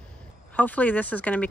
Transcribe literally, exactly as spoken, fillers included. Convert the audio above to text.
Hopefully this is gonna be